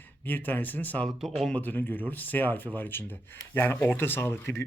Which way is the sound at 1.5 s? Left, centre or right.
Left.